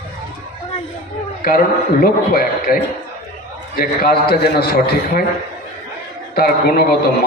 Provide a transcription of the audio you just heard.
কারণ লক্ষ্য একটাই, যে কাজটা যেন সঠিক হয়, তার গুণগত।